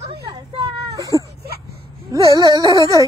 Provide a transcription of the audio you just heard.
Le, le, le, le.